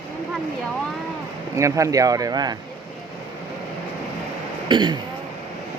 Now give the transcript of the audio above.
เงินพันเดียวอ่ะ เงินพันเดียวได้มา